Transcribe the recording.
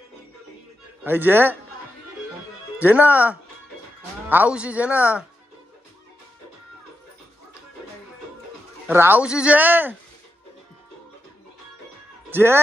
आई जे जे ना आऊशी जे ना रावशी जे जे.